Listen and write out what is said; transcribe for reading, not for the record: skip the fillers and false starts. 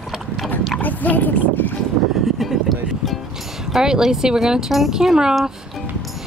All right, Lacey, we're gonna turn the camera off.